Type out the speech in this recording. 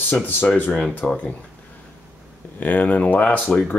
Synthesizer and talking. And then lastly,